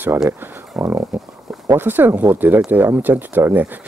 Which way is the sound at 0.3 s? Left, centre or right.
Right.